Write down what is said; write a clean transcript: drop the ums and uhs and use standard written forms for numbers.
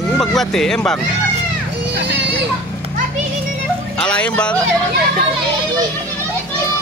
Embang kuate, embang. Ala embang.